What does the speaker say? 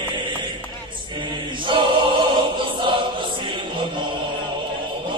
Пішов козак до сіла.